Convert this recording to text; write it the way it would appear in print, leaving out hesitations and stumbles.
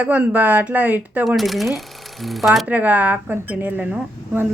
ಒಂದು ಬಾಟ್ಲ ಹಿಟ್ಟು ತೊಗೊಂಡಿದ್ದೀನಿ, ಪಾತ್ರೆಗೆ ಹಾಕ್ಕೊಂತೀನಿ ಎಲ್ಲನೂ. ಒಂದು.